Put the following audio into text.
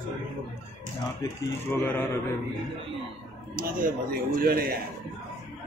यहाँ पे कीज वगैरह रखे हुए हैं।